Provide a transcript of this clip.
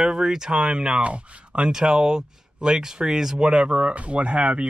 Every time now until lakes freeze, whatever, what have you.